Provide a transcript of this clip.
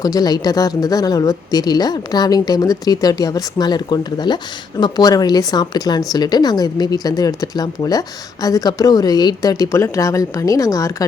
கொஞ்சம் லைட்டாக தான் இருந்தது, அதனால் அவ்வளோவா தெரியல. ட்ராவலிங் டைம் வந்து 3:30 ஹவர்ஸ்க்கு மேலே இருக்குன்றதால நம்ம போகிற வழியிலே சாப்பிட்டுக்கலான்னு சொல்லிட்டு நாங்கள் எதுவுமே வீட்டிலேருந்து எடுத்துகிட்டுலாம் போகல. அதுக்கப்புறம் ஒரு 8:30 போல் ட்ராவல் பண்ணி நாங்கள் ஆற்காடு.